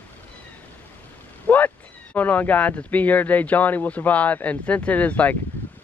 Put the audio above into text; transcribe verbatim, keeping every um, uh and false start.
What? What's going on, guys? It's me here today, Johnny Will Survive, and since it is like